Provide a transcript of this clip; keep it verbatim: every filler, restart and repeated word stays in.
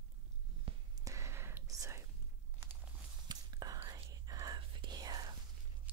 So I have here.